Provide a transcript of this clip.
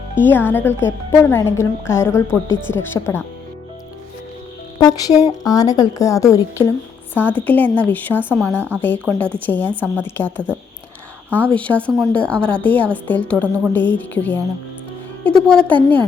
ഈ ആനകൾക്ക് എപ്പോൾ വേണമെങ്കിലും കയറുകൾ പൊട്ടിച്ച് രക്ഷപ്പെടാം. പക്ഷേ ആനകൾക്ക് അതൊരിക്കലും സാധിക്കില്ല എന്ന വിശ്വാസമാണ് അവയെക്കൊണ്ട് അത് ചെയ്യാൻ സമ്മതിക്കാത്തത്. ആ വിശ്വാസം കൊണ്ട് അവർ അതേ അവസ്ഥയിൽ തുടർന്നുകൊണ്ടേയിരിക്കുകയാണ്. ഇതുപോലെ തന്നെയാണ്.